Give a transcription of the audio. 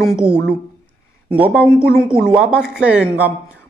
uNkulunkulu, ngoba uNkulunkulu wabahlenga.